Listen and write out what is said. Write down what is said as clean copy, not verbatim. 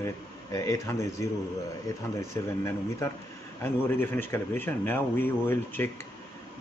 807 nanometer, and we already finished calibration. Now we will check.